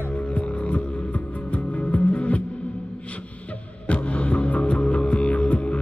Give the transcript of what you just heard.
(no speech)